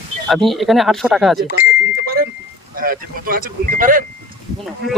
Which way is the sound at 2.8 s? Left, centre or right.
Right.